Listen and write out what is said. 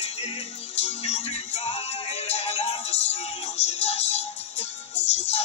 You'll be right and understood.